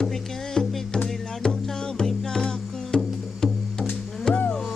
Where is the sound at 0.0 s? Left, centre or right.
Centre.